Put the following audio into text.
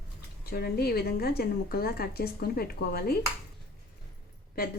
చూడండి, ఈ విధంగా చిన్న ముక్కలుగా కట్ చేసుకొని పెట్టుకోవాలి. పెద్ద